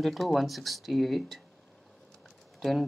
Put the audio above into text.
168 10.